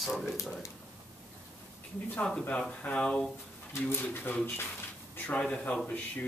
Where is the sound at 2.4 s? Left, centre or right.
Centre.